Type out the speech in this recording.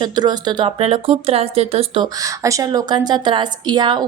शत्रू असतो, तो आपल्याला खूप त्रास देत असतो. अशा लोकांचा त्रास या.